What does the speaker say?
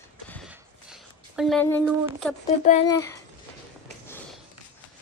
और मैंने नूर चप्पे पहने।